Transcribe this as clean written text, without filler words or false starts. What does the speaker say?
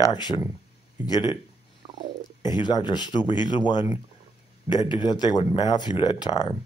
Action. You get it? And he's acting stupid. He's the one that did that thing with Matthew that time.